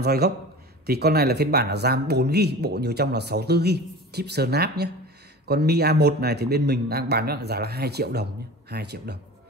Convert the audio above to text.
Android gốc. Thì con này là phiên bản là RAM 4GB, bộ nhớ trong là 64GB, chip Snap nhé. Con Mi A1 này thì bên mình đang bán giá là 2 triệu đồng nhé, 2 triệu đồng.